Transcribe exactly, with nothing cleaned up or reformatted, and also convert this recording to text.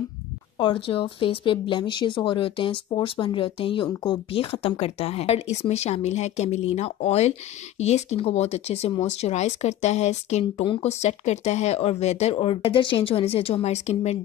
और जो फेस पे ब्लेमिशेस हो रहे होते हैं, स्पॉट्स बन रहे होते हैं, ये उनको भी ख़त्म करता है। इसमें शामिल है कैमिलिना ऑयल। ये स्किन को बहुत अच्छे से मॉइस्चराइज करता है, स्किन टोन को सेट करता है और वेदर और वेदर चेंज होने से जो हमारी स्किन में।